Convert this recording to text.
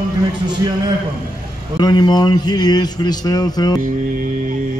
Την εξουσίαν έχον. Ο ημών, Κύριε Ιησού Χριστέ ο Θεός.